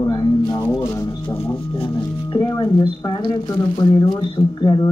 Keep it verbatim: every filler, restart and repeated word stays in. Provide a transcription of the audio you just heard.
En la hora de nuestra muerte. Amén. Creo en Dios Padre Todopoderoso, Creador.